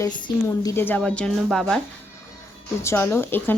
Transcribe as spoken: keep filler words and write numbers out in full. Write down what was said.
এসেছি মন্দিরে যাওয়ার জন্য বাবার। তো চলো এখানে।